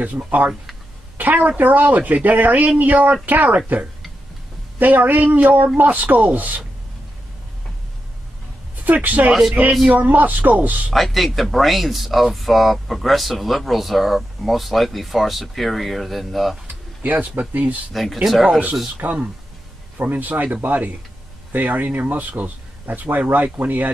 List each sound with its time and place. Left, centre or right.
0.0 s a woman's voice: right
4.7 s speech: right
8.8 s speech: right
9.3 s speech: centre
9.8 s speech: right
10.9 s speech: centre
17.0 s speech: right
17.9 s speech: centre
19.0 s speech: right